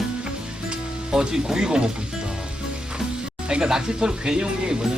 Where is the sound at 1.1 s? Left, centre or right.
Right.